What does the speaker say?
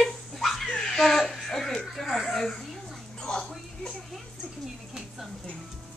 But okay, come on. Where you use your hands to communicate something.